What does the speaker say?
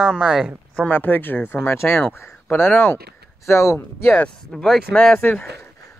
On for my picture, for my channel, but I don't. So yes, the bike's massive.